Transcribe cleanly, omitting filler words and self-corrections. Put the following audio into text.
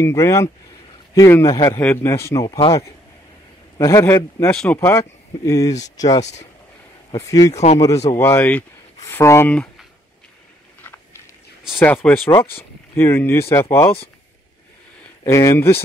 Ground here in the Hat Head National Park. The Hat Head National Park is just a few kilometres away from Southwest Rocks here in New South Wales, and this